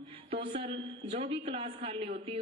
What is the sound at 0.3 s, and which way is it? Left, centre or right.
A man's voice, centre.